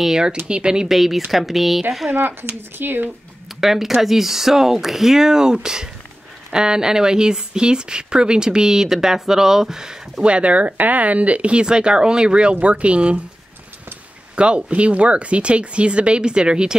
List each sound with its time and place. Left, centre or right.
0.0 s speech: centre
0.9 s speech: centre
2.0 s speech: right
3.6 s speech: centre; by 13.2 s right
14.3 s speech: right